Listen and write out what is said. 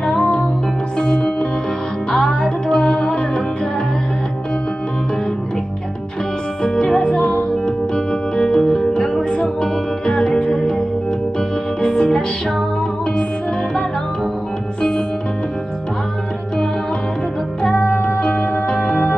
Balance à deux doigts de nos têtes, les caprices du hasard nous auront bien aidés. Et si la chance balance à deux doigts de nos têtes.